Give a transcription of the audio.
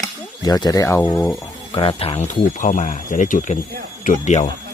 เดี๋ยวจะได้เอากระถางธูปเข้ามา จะได้จุดกันจุดเดียว